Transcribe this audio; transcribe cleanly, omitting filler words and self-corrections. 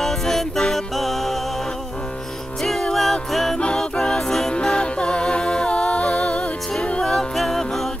In the bow, to welcome all bras in the bow, to welcome all.